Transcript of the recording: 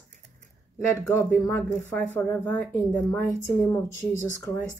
Let God be magnified forever in the mighty name of Jesus Christ.